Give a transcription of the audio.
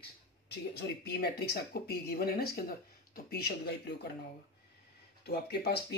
ठीक है, sorry P matrix आपको पी गिवन है ना इसके अंदर, तो पी शब्द का ही प्रयोग करना होगा। तो आपके पास पी।